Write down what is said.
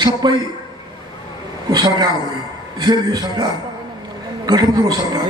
सबैको सरकार हो यो। त्यसैले यो सरकार गठबन्धनको सरकार।